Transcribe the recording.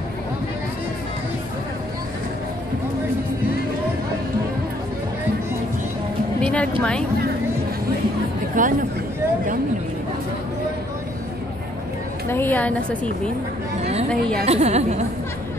Hindi na kumain? Nagkano po? Ang dami naman. Nahiya na sa sibin? Ha? Nahiya sa sibin.